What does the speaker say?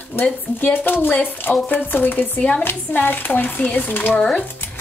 Let's get the list open so we can see how many Smash points he is worth.